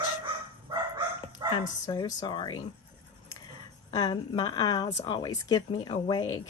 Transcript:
I'm so sorry. My eyes always give me away.